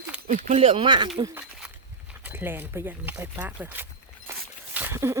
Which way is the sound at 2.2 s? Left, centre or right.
Centre.